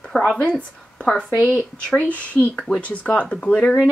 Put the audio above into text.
Provence Parfait Tres Chic, which has got the glitter in